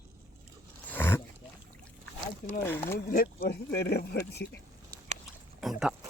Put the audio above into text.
சும்மா மூஞ்சிலே போட்டு சரியா போச்சு. தான்.